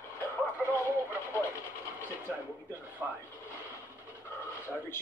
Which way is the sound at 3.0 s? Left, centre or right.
Centre.